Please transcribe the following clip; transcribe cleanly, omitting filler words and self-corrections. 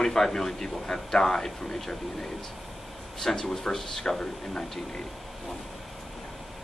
25 million people have died from HIV and AIDS since it was first discovered in 1981.